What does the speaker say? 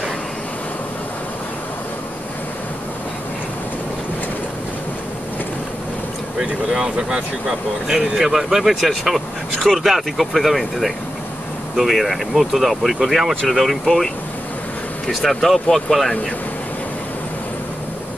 Quindi potevamo fermarci qua, porca. Ma poi ci siamo scordati completamente, dai. Dove era? È molto dopo, ricordiamocelo da ora in poi, che sta dopo Acqualagna.